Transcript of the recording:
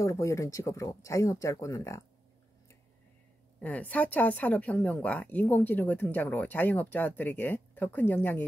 보이는 직업으로 자영업자를 꼽는다. 4차 산업혁명과 인공지능의 등장으로 자영업자들에게 더 큰 영향이.